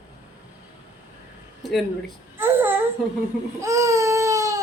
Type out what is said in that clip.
ಏನು ನೋಡಿ.